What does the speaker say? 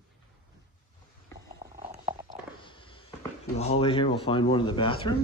In the hallway here, we'll find one of the bathrooms.